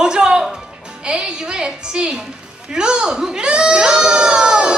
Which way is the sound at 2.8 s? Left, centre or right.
Centre.